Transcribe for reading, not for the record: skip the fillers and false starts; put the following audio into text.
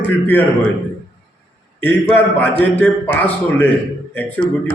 Prepare হয়নি। এইবার বাজেটে পাস হলে 100 কোটি।